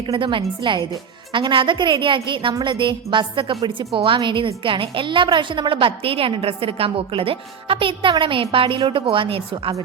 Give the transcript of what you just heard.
മനസ്സിലായത്. അങ്ങനെ അതൊക്കെ റെഡിയാക്കി നമ്മളിതേ ബസ്സൊക്കെ പിടിച്ച് പോകാൻ വേണ്ടി നിൽക്കുകയാണ്. എല്ലാ പ്രാവശ്യവും നമ്മൾ ബത്തേരിയാണ് ഡ്രസ്സ് എടുക്കാൻ പോക്കുള്ളത്. അപ്പോൾ ഇത്തവണ മേപ്പാടിയിലോട്ട് പോകാൻ വിചാരിച്ചു. അവിടെ.